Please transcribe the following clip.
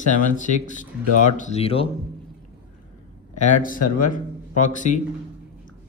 76.0, add server proxy.